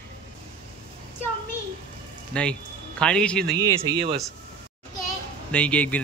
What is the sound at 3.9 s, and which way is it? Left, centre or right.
Speech, centre.